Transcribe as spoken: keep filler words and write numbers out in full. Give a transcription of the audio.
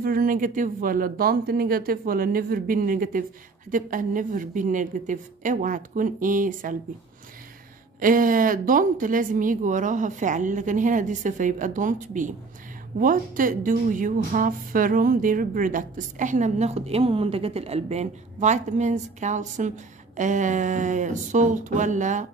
Negative ولا don't negative ولا never be negative؟ هتبقى never be negative، اوعى تكون إيه؟ سلبي. آه don't لازم يجي وراها فعل، لكن هنا دي صفة، يبقى don't be. What do you have from dairy products؟ إحنا بناخد إيه من منتجات الألبان؟ Vitamins، calcium، آه، salt ولا.